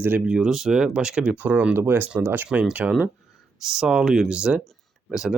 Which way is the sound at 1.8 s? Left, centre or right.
Right.